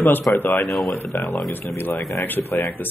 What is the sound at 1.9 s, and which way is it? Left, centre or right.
Speech, centre.